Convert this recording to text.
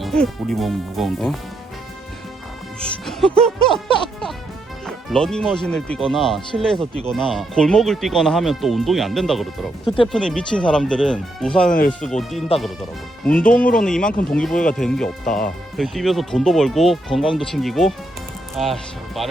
우리 몸 무거운데. 러닝머신을 뛰거나 실내에서 뛰거나 골목을 뛰거나 하면 또 운동이 안 된다 그러더라고. 스테픈에 미친 사람들은 우산을 쓰고 뛴다 그러더라고. 운동으로는 이만큼 동기부여가 되는 게 없다. 그래서 뛰면서 돈도 벌고 건강도 챙기고. 아, 말을.